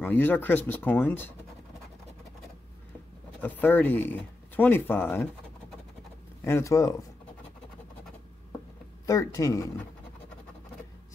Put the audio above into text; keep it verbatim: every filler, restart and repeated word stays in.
We're gonna use our Christmas coins. A thirty, twenty-five, and a twelve. thirteen.